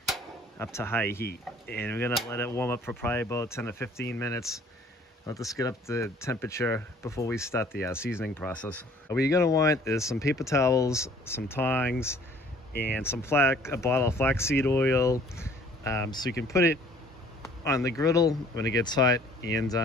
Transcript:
up to high heat. And we're gonna let it warm up for probably about 10 to 15 minutes. Let this get up to temperature before we start the seasoning process. What you're gonna want is some paper towels, some tongs, and some a bottle of flaxseed oil. So you can put it on the griddle when it gets hot and